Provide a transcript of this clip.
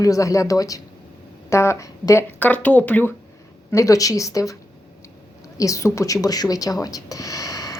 Заглядать. Та де картоплю не дочистив, із супу чи борщу витягать.